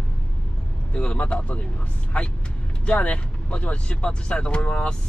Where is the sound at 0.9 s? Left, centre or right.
Left.